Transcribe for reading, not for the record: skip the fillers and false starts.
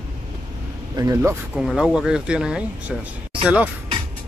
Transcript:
En el loft, con el agua que ellos tienen ahí, se hace. Es el loft.